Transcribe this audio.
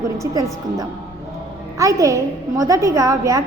గురించి తెలుసుకుందాం. అయితే మొదటిగా.